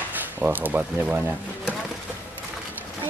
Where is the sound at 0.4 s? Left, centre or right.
Right.